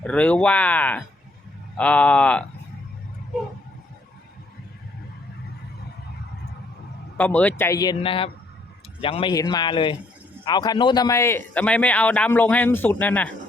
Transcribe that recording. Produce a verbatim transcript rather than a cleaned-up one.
หรือว่า เอ่อ ต้อมเอ๋ยใจเย็นนะครับ ยังไม่เห็นมาเลย เอาคันนู้นทำไมทำไมไม่เอาดำลงให้มันสุดนั่นน่ะ